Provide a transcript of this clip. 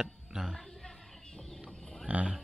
Nah.